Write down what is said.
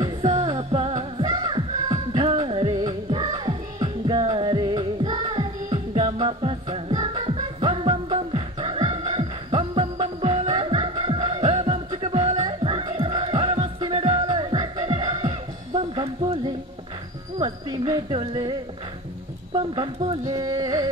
Sapa धारे गारे gamma पासा बम बम बम बम बम बम बोले, बम चिक बोले और मस्ती में डोले, बम बम बोले मस्ती में डोले, बम बम बोले।